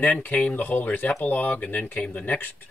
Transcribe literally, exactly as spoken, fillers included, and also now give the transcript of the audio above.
Then came the Whole Earth Epilogue, and then came the next.